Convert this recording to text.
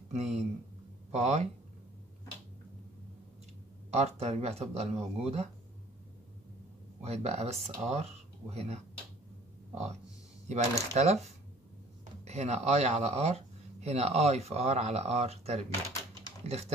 2 pi R تربيع تفضل موجودة، وهيتبقى بس R وهنا I. يبقى اللي اختلف هنا I على R، هنا I في R على R تربيع. اللي اختلف.